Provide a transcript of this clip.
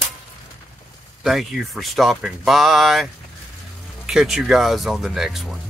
Thank you for stopping by. Catch you guys on the next one.